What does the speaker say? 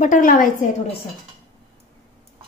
Butter लावायचं आहे थोडंसं.